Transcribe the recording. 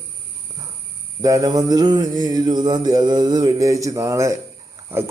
ധനമന്ത്രി 20-ാം തീയതി, അതായത് വെള്ളിയാഴ്ച നാളെ.